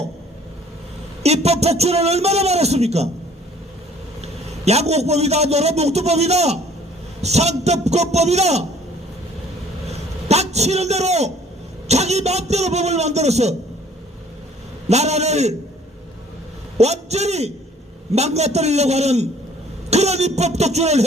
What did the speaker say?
입법 폭주를 얼마나 많았습니까? 양곡법이다, 노란봉투법이다, 상특법이다, 닥치는 대로 자기 마음대로 법을 만들어서 나라를 완전히 망가뜨리려고 하는 그런 입법 독주를.